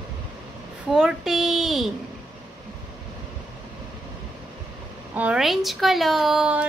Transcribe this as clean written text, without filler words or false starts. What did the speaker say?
14. Orange color.